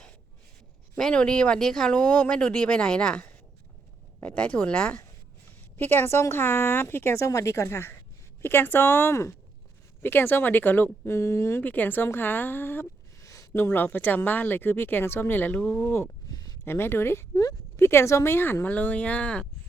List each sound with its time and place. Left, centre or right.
0.9 s speech: centre
5.7 s speech: left
13.1 s a sound: left
13.6 s speech: left
16.3 s a sound: left
16.6 s speech: left; by 19.5 s centre